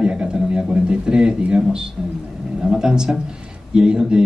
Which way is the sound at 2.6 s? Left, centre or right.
Centre.